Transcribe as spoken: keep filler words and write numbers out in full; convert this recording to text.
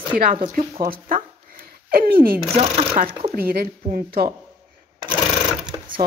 Stirato più corta e mi inizio a far coprire il punto.